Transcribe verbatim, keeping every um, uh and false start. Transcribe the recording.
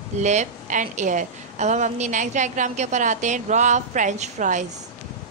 Lip and ear. अब हम अपनी नेक्स्ट डायग्राम के ऊपर आते हैं। Draw French fries.